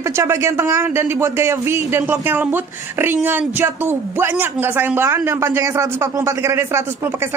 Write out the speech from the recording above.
Pecah bagian tengah dan dibuat gaya V dan clocknya lembut, ringan, jatuh banyak, nggak sayang bahan, dan panjangnya 144 grade 110 pakai.